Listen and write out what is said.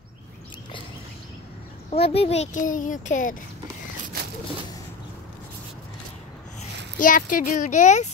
Let me make it, you can. You have to do this.